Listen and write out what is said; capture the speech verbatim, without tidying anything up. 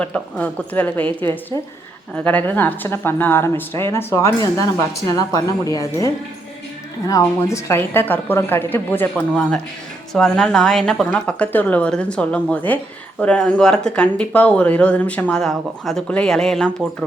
மட்டும் குத்து விளக்குல ஏற்றி வச்சுட்டு கடகடன்னு அர்ச்சனை பண்ண ஆரம்பிச்சிட்டேன். ஏன்னா சுவாமி வந்தால் நம்ம அர்ச்சனைலாம் பண்ண முடியாது. ஏன்னா அவங்க வந்து ஸ்ட்ரைட்டாக கற்பூரம் காட்டிட்டு பூஜை பண்ணுவாங்க. ஸோ அதனால் நான் என்ன பண்ணுவேன்னா, பக்கத்து ஊரில் வருதுன்னு சொல்லும் போதே ஒரு இங்கே வரத்துக்கு கண்டிப்பாக ஒரு இருபது நிமிஷமாவது ஆகும். அதுக்குள்ளே இலையெல்லாம் போட்டுருவேன்.